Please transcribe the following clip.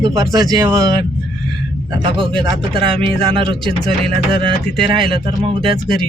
दुपारचं जेवण. आता बघूयात. आता तर आम्ही जाणार आहोत चिंचोलीला. जर तिथे राहिलं तर मग उद्याच घरी.